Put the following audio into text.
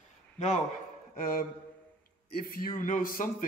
Now, if you know something.